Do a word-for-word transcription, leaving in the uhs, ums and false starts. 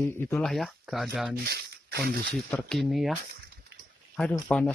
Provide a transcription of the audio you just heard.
Itulah ya keadaan kondisi terkini ya. Aduh, panas.